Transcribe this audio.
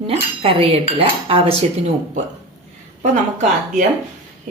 പിന്നെ കറിവേപ്പില, ആവശ്യത്തിന് ഉപ്പ്. അപ്പോൾ നമുക്ക് ആദ്യം